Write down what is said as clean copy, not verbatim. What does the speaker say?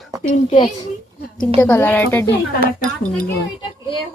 তিনটে আছে, তিনটে কালার, একটা ডিপ। কালারটা সুন্দর।